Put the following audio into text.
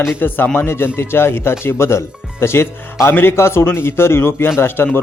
सामान्य जनतेच्या हिताचे बदल, तसेच अमेरिका सोडून इतर युरोपियन राष्ट्रांबरोबर.